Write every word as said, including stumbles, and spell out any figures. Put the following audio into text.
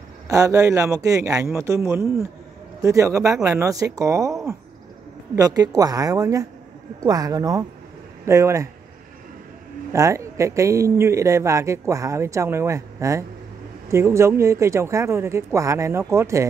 À, đây là một cái hình ảnh mà tôi muốn giới thiệu các bác là nó sẽ có được cái quả các bác nhé. Cái quả của nó đây các bác này. Đấy, cái cái nhụy đây và cái quả bên trong này các bác này. Đấy. Thì cũng giống như cây trồng khác thôi, thì cái quả này nó có thể.